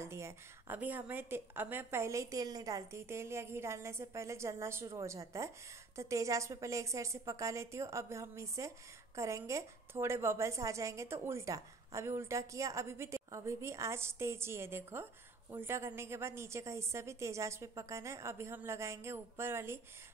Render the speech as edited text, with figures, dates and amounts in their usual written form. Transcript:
दिया है। अभी मैं पहले ही तेल नहीं डालती, तेल या घी डालने से पहले जलना शुरू हो जाता है, तो तेज़ आंच पे पहले एक साइड से पका लेती हूँ। अब हम इसे करेंगे, थोड़े बबल्स आ जाएंगे तो उल्टा, अभी उल्टा किया, अभी भी आँच तेज़ ही है। देखो उल्टा करने के बाद नीचे का हिस्सा भी तेज़ आंच पे पकाना है। अभी हम लगाएंगे ऊपर वाली।